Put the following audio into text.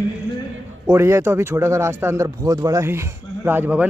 और ये तो अभी छोटा सा रास्ता, अंदर बहुत बड़ा है राजभवन।